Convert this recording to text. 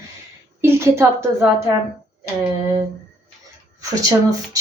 İlk etapta zaten fırçanız